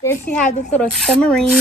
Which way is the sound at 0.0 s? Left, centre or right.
Centre.